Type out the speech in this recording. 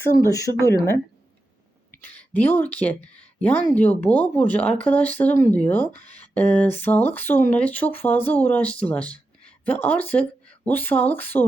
Baktığımda şu bölüme diyor ki, yani diyor Boğa burcu arkadaşlarım diyor sağlık sorunları çok fazla uğraştılar ve artık bu sağlık sorunları.